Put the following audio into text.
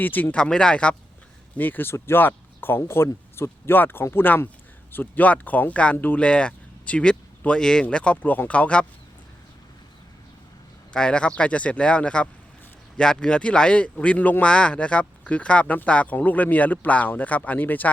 จริงทำไม่ได้ครับ นี่คือสุดยอดของคนสุดยอดของผู้นำสุดยอดของการดูแลชีวิตตัวเองและครอบครัวของเขาครับ ใกล้แล้วครับใกล้จะเสร็จแล้วนะครับ หยาดเหงื่อที่ไหลรินลงมานะครับ คือคราบน้ำตาของลูกและเมียหรือเปล่านะครับ อันนี้ไม่ใช่